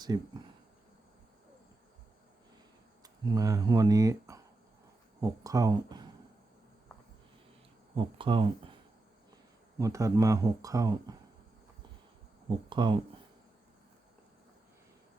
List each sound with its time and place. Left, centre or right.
0.0 s speech: centre
3.0 s speech: centre
7.9 s speech: right
9.7 s speech: centre
12.5 s speech: centre